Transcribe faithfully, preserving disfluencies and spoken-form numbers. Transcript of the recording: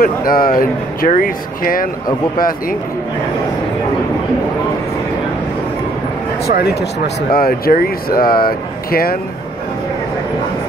Uh, Jerry's Can of Whoop Ass Incorporated. Sorry, I didn't catch the rest of it. Uh, Jerry's uh, Can.